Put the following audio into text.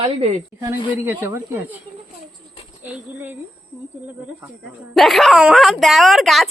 এখানে বেরিয়ে গেছে, আবার কি আছে? এইগুলো এই যে নিচে বেরোচ্ছে, দেখো। দেখো আমার দেওয়ার গাছ।